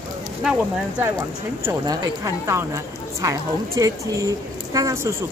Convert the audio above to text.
那我们再往前走呢，可以看到呢彩虹阶梯，大大叔叔。